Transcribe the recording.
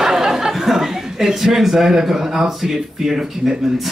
It turns out I've got an absolute fear of commitment.